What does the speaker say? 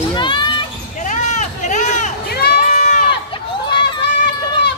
Get up! Get up! Get up! Come on, Brad! Come on,